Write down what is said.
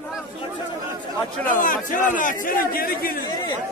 Açılın, açılın, açılın, geri girin.